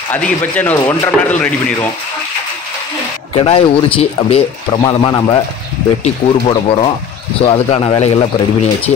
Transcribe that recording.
அதிகபட்சம் ஒரு 1.5 மணி நேரத்தில் ரெடி பண்ணிடுவோம். கிடாயை உரித்து அப்படியே பிரமாதமாக நம்ம வெட்டி கூறு போட போகிறோம். ஸோ அதுக்கான வேலைகள்லாம் இப்போ ரெடி பண்ணியாச்சு.